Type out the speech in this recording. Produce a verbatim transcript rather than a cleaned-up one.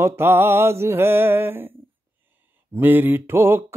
मोहताज है। मेरी ठोकर।